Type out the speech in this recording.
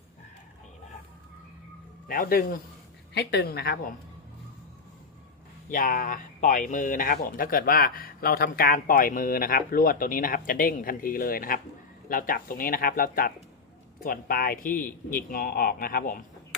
นี่นะครับ แล้วดึงให้ตึงนะครับผม อย่าปล่อยมือนะครับผมถ้าเกิดว่าเราทำการปล่อยมือนะครับ ลวดตัวนี้นะครับ จะเด้งทันทีเลยนะครับ เราจับตรงนี้นะครับ เราจับ ส่วนปลายที่หงิกงอออกนะครับผม